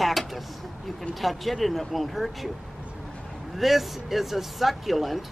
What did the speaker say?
Cactus. You can touch it and it won't hurt you. This is a succulent.